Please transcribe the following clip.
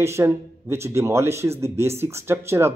Which demolishes the basic structure of